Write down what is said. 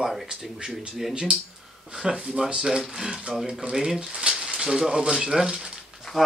Fire extinguisher into the engine. You might say rather inconvenient. So we've got a whole bunch of them.